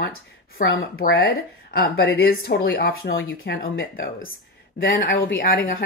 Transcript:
From bread, but it is totally optional. You can omit those. Then I will be adding